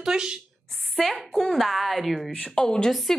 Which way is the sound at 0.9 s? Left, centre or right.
Centre.